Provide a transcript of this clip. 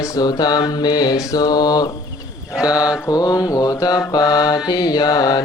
สุ dhammesu cakkhuṃ udapādi ñāṇaṃ